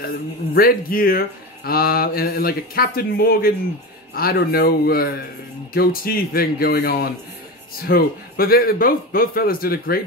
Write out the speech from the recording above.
red gear, and like a Captain Morgan, I don't know, goatee thing going on. So, but both fellas did a great